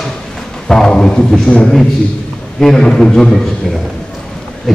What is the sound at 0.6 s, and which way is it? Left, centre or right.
A man's voice, centre.